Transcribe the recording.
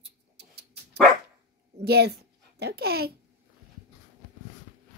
Yes. Okay.